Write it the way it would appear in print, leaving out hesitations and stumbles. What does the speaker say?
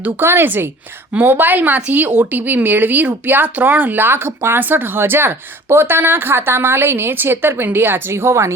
દુકાને જઈ મોબાઈલમાંથી ઓટીપી મેળવી રૂપિયા 3,65,000 પોતાના ખાતામાં લઈને છેતરપિંડી આચરી હોવાની.